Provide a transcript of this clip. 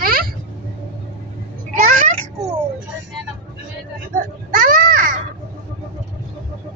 হ্যাঁ? রাহাত কই? বাবা।